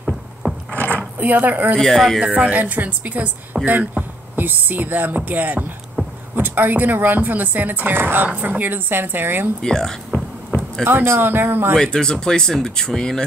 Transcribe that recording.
The other, or the front, the front entrance, because then you see them again. Which, are you gonna run from the sanitarium, from here to the sanitarium? Yeah. Oh no, so. Never mind. Wait, there's a place in between, I